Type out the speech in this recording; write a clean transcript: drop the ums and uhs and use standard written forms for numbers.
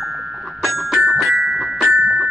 (no speech)